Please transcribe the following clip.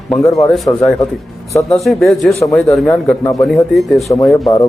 મંગળવારે સર્જાઈ હતી. સદનસીબે જે સમય દરમિયાન ઘટના બની હતી તે સમયે બાળકો.